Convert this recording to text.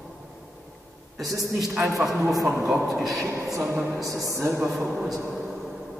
Es ist nicht einfach nur von Gott geschickt, sondern es ist selber verursacht.